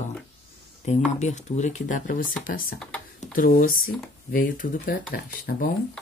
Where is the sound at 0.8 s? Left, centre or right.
Left.